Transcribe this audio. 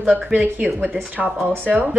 Look really cute with this top also.